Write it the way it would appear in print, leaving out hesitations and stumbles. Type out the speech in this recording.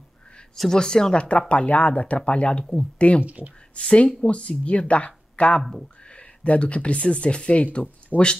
Se você anda atrapalhada, atrapalhado com o tempo, sem conseguir dar cabo, né, do que precisa ser feito, ou